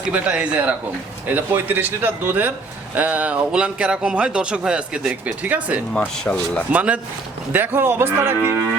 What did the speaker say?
বেটা এই যে এরকম, এই যে 35 লিটার দুধের উলান কেরকম হয় দর্শক ভাই আজকে দেখবে, ঠিক আছে? মাশাআল্লাহ। মানে দেখো অবস্থাটা কি।